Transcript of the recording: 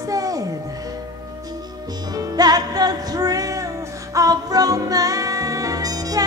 Said that the thrill of romance.